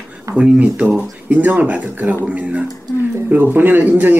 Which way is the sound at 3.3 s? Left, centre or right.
Right.